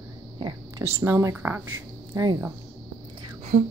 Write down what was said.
Here, just smell my crotch. There you go.